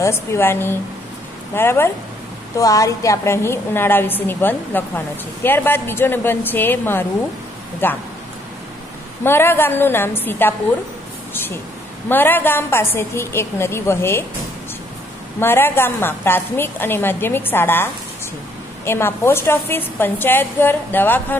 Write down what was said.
રસ પીવાની, બરાબર? તો આ રીતે આપણે અહીં ઉનાળા વિશે નિબંધ લખવાનો છે. ત્યારબાદ બીજો નિબંધ છે મારું ગામ. મારા ગામનું નામ સીતાપુર છે. મારા ગામ પાસેથી એક નદી વહે છે. મારા ગામમાં પ્રાથમિક અને માધ્યમિક શાળા છે. એમાં પોસ્ટ ઓફિસ, પંચાયત ઘર, દવાખાનું.